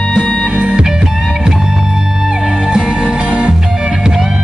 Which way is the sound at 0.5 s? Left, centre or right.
Right.